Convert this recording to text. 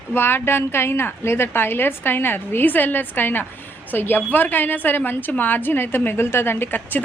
వాడడానికైనా లేదా టైలర్స్కైనా రీసెల్లర్స్కైనా, సో ఎవరికైనా సరే మంచి మార్జిన్ అయితే మిగులుతుందండి. ఖచ్చితంగా.